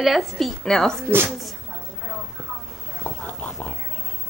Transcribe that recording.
It has feet now, Scoots.